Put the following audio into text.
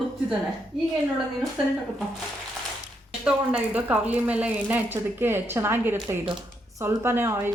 ಹುಡುಕ್ತಿದ್ದಾನೆ. ಈಗ ಏನು ನೋಡೋದು ನೀನು? ಸರಿ ತಗೋಪ್ಪ. ತೊಗೊಂಡಾಗಿದ್ದು ಕವಲಿ ಮೇಲೆ ಎಣ್ಣೆ ಹಚ್ಚೋದಕ್ಕೆ ಚೆನ್ನಾಗಿರುತ್ತೆ ಇದು. ಸ್ವಲ್ಪನೇ ಆಯಿಲ್.